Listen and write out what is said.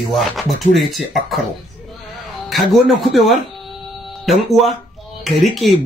Bature ya ce akaro. Kaga wannan kuɓewar, ɗan uwa, ka riƙe.